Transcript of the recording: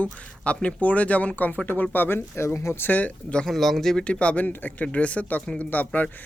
আপনি পরে যেমন কমফোর্টেবল পাবেন এবং হচ্ছে যখন লংজিভিটি পাবেন একটা ড্রেসে, তখন কিন্তু আপনার